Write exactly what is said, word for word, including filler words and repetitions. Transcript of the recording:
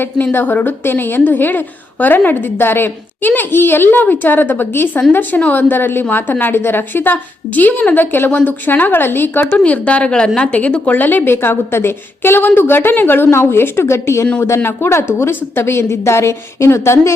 ಸೆಟ್ನಿಂದ ಹೊರಡುತ್ತೇನೆ ಎಂದು ಹೇಳಿ ಹೊರ ನಡೆದಿದ್ದಾರೆ. ಇನ್ನು ಈ ಎಲ್ಲ ವಿಚಾರದ ಬಗ್ಗೆ ಸಂದರ್ಶನವೊಂದರಲ್ಲಿ ಮಾತನಾಡಿದ ರಕ್ಷಿತಾ, ಜೀವನದ ಕೆಲವೊಂದು ಕ್ಷಣಗಳಲ್ಲಿ ಕಟು ನಿರ್ಧಾರಗಳನ್ನ ತೆಗೆದುಕೊಳ್ಳಲೇಬೇಕಾಗುತ್ತದೆ. ಕೆಲವೊಂದು ಘಟನೆಗಳು ನಾವು ಎಷ್ಟು ಗಟ್ಟಿ ಎನ್ನುವುದನ್ನ ಕೂಡ ತೋರಿಸುತ್ತವೆ ಎಂದಿದ್ದಾರೆ. ಇನ್ನು ತಂದೆ.